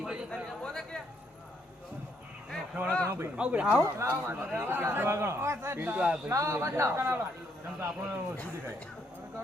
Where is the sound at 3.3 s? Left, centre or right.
Right.